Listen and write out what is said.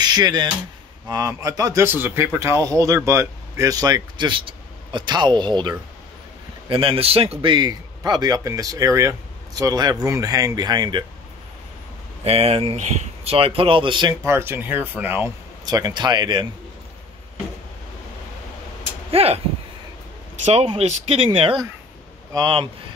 Shit in. I thought this was a paper towel holder, but it's like just a towel holder. And then the sink will be probably up in this area, so it'll have room to hang behind it. And so I put all the sink parts in here for now, so I can tie it in. Yeah, so it's getting there.